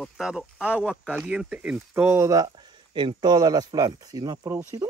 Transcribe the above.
Botado agua caliente en todas las plantas y no ha producido.